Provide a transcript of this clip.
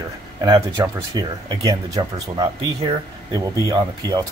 And I have the jumpers here. Again, the jumpers will not be here. They will be on the PL.